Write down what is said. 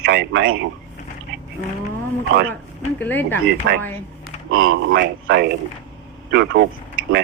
ใส่ไมค์ อ๋อ มันก็เลยดังคอย ไม่ใส่ยูทูบแม่